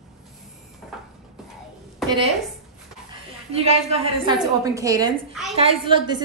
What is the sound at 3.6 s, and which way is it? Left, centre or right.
A woman's voice, centre.